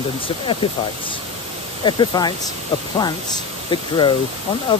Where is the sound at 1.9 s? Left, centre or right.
Centre.